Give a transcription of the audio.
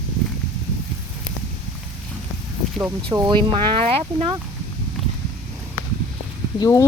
ลมโชยมาแล้วพี่น้อง ยุง